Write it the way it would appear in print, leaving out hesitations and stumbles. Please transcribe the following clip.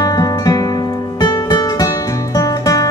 (no speech)